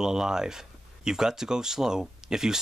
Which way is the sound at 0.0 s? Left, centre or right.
Centre.